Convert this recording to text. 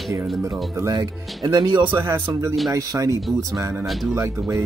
Here in the middle of the leg. And then he also has some really nice shiny boots, man, and I do like the way